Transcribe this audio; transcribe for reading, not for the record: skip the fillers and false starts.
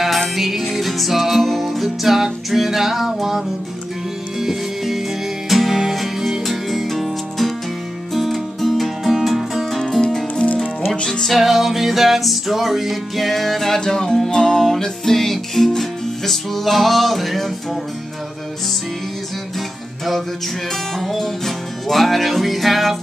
I need. It's all the doctrine I wanna believe. Won't you tell me that story again? I don't wanna think this will all end for another season, another trip home. Why do we have